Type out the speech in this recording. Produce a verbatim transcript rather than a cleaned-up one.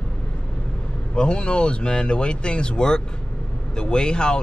But who knows, man? The way things work, the way how